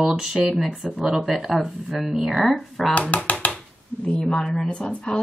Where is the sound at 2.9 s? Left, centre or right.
Left.